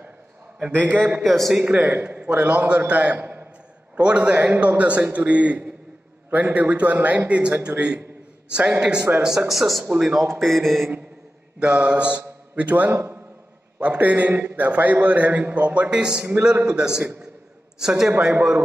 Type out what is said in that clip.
And they kept a secret for a longer time. Towards the end of the century, 20, which one, 19th century, scientists were successful in obtaining the, which one? Obtaining the fiber having properties similar to the silk. Such a fiber